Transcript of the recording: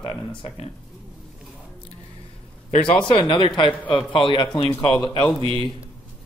That in a second. There's also another type of polyethylene called LD.